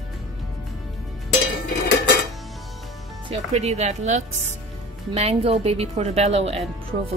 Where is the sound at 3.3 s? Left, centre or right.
Right.